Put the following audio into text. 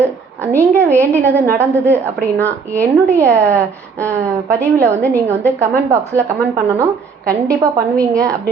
நீங்கள் வேண்டினது நடந்தது அப்படின்னா என்னுடைய பதிவில் வந்து நீங்கள் வந்து கமெண்ட் பாக்ஸில் கமெண்ட் பண்ணணும். கண்டிப்பாக பண்ணுவீங்க.